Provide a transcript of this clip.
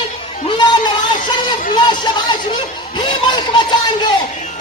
मियां नवाज शरीफ, मियां शहबाज शरीफ ही मुल्क बचाएंगे।